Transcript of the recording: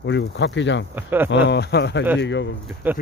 우리 곽 회장, 이 얘기하고.